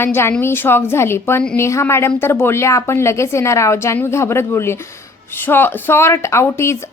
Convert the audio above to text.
Janhvi shock झाली. पण Neha madam तर बोलल्या आपण लगेच येणार आहोत. जान्हवी घाबरत बोलली. Sort out is.